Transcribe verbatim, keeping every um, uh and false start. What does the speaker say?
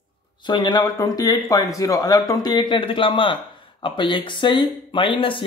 So இங்கே என்ன twenty eight point zero அதாவது டுவெண்ட்டி எயிட்னு எடுத்துக்கலாமா? அப்போ எக்ஸ்ஐ மைனஸ்.